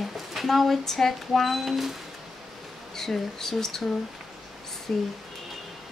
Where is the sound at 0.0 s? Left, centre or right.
Centre.